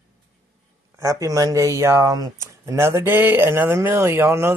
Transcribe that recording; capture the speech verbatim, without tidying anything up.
Happy Monday, y'all. Another day, another meal. Y'all know.